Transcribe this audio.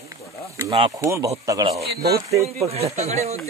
नाखून बहुत तगड़ा हो, बहुत तेज पकड़ा। तगड़े होते।